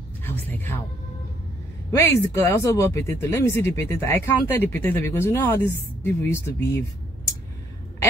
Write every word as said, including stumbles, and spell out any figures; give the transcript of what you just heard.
I was like, how? Where is the, because I also bought potato. Let me see the potato. I counted the potato because you know how these people used to behave. I